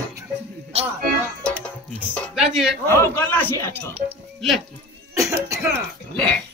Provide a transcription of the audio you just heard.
दाजी। हो, गला से अच्छा। ले। ले।